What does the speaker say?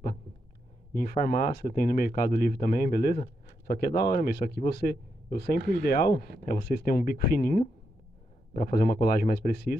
E em farmácia, tem no Mercado Livre também, beleza? Só que é da hora mesmo. Isso aqui você... Eu sempre o ideal é vocês terem um bico fininho pra fazer uma colagem mais precisa.